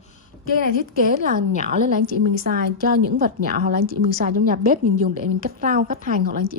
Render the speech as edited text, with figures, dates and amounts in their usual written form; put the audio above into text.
Cây này thiết kế là nhỏ lên là anh chị mình xài cho những vật nhỏ, hoặc là anh chị mình xài trong nhà bếp, mình dùng để mình cắt rau, cắt hành, hoặc là anh chị.